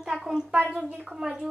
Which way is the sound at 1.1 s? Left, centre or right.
Centre.